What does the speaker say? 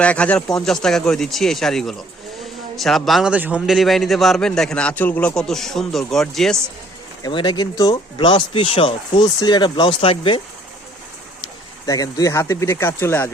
1050 টাকা করে দিচ্ছি এই শাড়িগুলো। সারা বাংলাদেশ হোম ডেলিভারি নিতে পারবেন। দেখেন আঁচলগুলো কত সুন্দর, গর্জিয়াস, এবং এটা কিন্তু ব্লাউজ পিস সহ ফুল স্লিভ একটা ব্লাউজ থাকবে। দেখেন দুই হাতে পিঠে কাজ চলে আসবে।